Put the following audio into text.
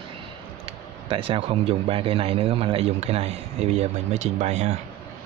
Tại sao không dùng ba cây này nữa mà lại dùng cây này thì bây giờ mình mới trình bày ha.